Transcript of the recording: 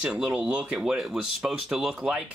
Little look at what it was supposed to look like.